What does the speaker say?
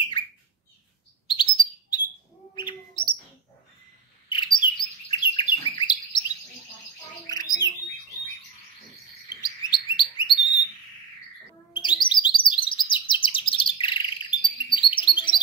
(no speech)